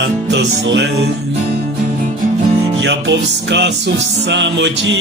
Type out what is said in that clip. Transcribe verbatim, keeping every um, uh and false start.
Надто зле. Я повз касу в самоті.